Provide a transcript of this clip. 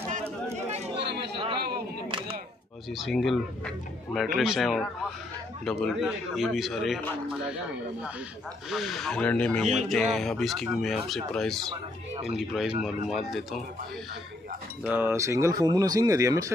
बस ये single mattress हैं और डबल भी, ये भी सारे लंडे में ही आते हैं। अब इसकी भी मैं आपसे प्राइस, इनकी प्राइस मालूमात देता हूँ। The single फोमुना څنګه دی امیر؟